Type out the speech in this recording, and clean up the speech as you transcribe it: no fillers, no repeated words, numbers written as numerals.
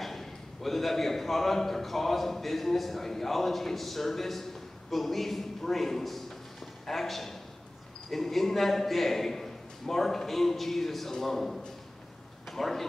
Whether that be a product or cause, a business, an ideology, a service, belief brings action. And in that day, Mark and Jesus alone, Mark and